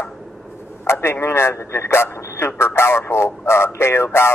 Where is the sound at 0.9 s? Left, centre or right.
Left.